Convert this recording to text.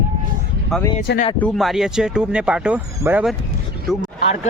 હવે એ છે ને આ ટ્યુબ મારીએ છીએ, ટ્યુબને પાટો, બરાબર? ટ્યુબ.